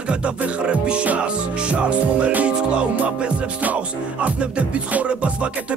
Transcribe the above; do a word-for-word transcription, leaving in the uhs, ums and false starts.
გადავეხრები შარს, შარს, რომელიც კვლავ მაბეზრებს თავს. არ ვნებდები ცხოვრებას, ვაკეთებ.